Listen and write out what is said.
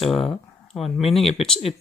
1, meaning if it